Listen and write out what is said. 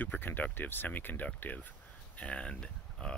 Superconductive, semiconductive, and